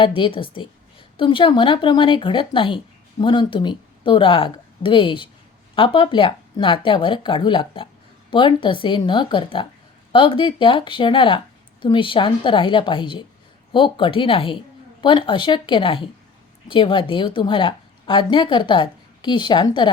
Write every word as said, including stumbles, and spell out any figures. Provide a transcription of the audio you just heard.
देत असते. तुमच्या मनाप्रमाणे घडत नाही म्हणून तुम्ही तो राग, द्वेष आपापल्या नात्यावर काढू लागता. पण तसे न करता अगदी त्या क्षणाला तुम्ही शांत राहायला पाहिजे. हो, कठीण आहे, पण अशक्य नाही. जेव्हा देव तुम्हाला आज्ञा करतात की शांत राहा.